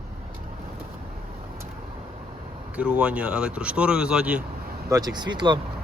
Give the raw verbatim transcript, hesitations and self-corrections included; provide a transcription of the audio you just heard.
Керування електрошторою ззаді, датчик світла.